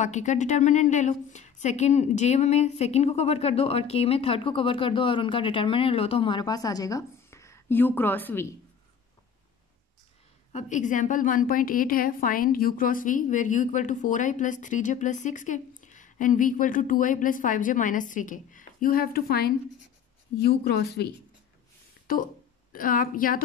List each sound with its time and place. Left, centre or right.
0.0 s a woman's voice: left; by 8.5 s centre
10.5 s a woman's voice: left